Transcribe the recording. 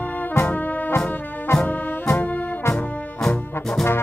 (no speech)